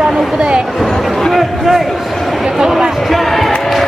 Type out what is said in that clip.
Over there. Good race.